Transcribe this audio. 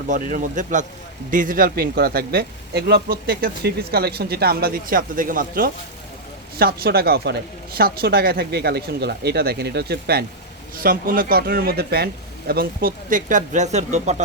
বডির মধ্যে plus digital print করা থাকবে। এগুলো প্রত্যেকটা three piece collection যেটা আমরা দিচ্ছি আপনাদেরকে মাত্র 700 টাকা অফারে। 700 টাকায় থাকবে এই কালেকশনগুলো। এটা দেখেন, এটা হচ্ছে প্যান্ট, সম্পূর্ণ কটনের মধ্যে প্যান্ট এবং প্রত্যেকটা ড্রেসের দোপাট্টা।